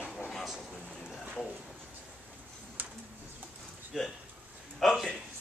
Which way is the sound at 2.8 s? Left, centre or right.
Right.